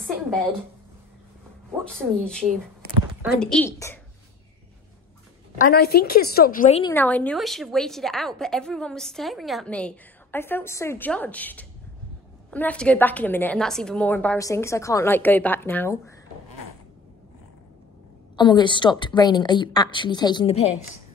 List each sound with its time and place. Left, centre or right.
0.0 s a sound: centre
1.9 s a woman's voice: centre
5.6 s a woman's voice: left
6.8 s a woman's voice: centre
18.3 s a woman's voice: centre